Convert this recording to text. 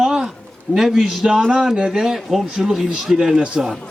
Ne vicdana ne de komşuluk ilişkilerine sığar.